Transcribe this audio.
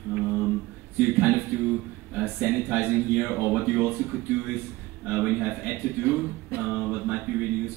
So you kind of do sanitizing here, or what you also could do is when you have add to do, what might be really useful.